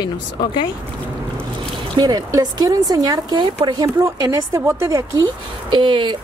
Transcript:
¿Ok? Miren, les quiero enseñar que, por ejemplo, en este bote de aquí,